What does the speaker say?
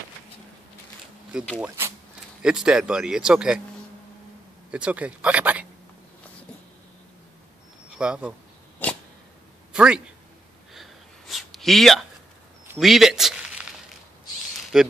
Good boy. It's dead, buddy. It's okay. It's okay. Bucket, bucket. Clavo. Free. Here. Leave it. Good.